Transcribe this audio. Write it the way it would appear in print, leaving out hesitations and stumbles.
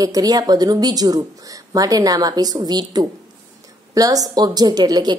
ક્રિયાપદનું બીજું રૂપ, માટે નામ આપીશું V2, plus object એટલે કે.